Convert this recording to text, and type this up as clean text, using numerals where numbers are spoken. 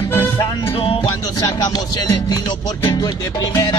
Empezando. Cuando sacamos el estilo, porque esto es de primera.